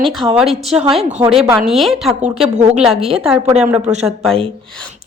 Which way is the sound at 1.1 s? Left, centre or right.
Right.